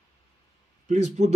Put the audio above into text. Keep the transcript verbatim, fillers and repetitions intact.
Please put